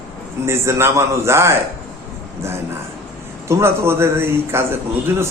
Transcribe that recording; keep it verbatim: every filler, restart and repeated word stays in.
নিচে নামানো যায়? যায় না। তোমরা তোমাদের এই কাজে কোনোদিনও।